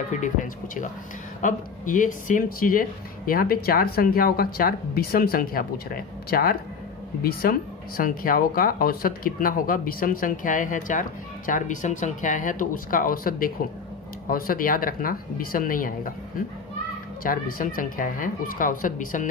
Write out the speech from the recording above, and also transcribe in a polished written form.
फिर डिफरेंस पूछेगा। अब ये सेम चीज़ है, यहाँ पे चार संख्याओं का, चार विषम संख्या पूछ रहे हैं, चार विषम संख्याओं का औसत कितना होगा। विषम संख्याएं हैं चार, चार विषम संख्याएं हैं तो उसका औसत देखो, औसत याद रखना, विषम नहीं आएगा। चार विषम संख्याएं हैं उसका औसत विषम।